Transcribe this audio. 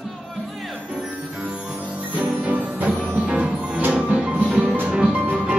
(no speech)